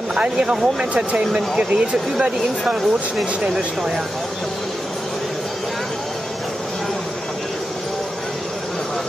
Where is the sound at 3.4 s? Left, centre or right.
Centre.